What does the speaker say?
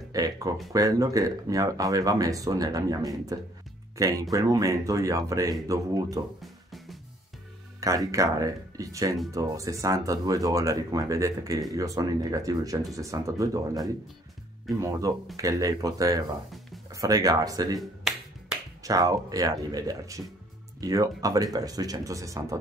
Ecco, quello che mi aveva messo nella mia mente, che in quel momento io avrei dovuto caricare i 162 dollari, come vedete che io sono in negativo di 162 dollari, in modo che lei poteva fregarseli, ciao e arrivederci. Io avrei perso i 162.